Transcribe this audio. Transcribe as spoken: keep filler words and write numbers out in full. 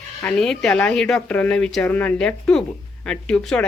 आणि त्यालाही डॉक्टरांना विचारून आणल्या ट्यूब. आणि ट्यूब सोडा.